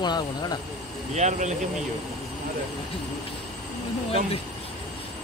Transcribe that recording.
പോണ കേട്ടോ. We are welcoming you.